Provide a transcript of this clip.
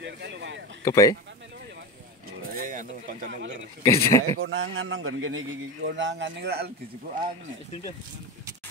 Kebae? Anu koncone uler. Kae konangan nang nggon kene iki, konangan iki rak dijupuk angin.